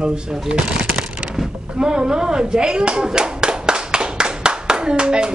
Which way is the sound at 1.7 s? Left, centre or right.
Right.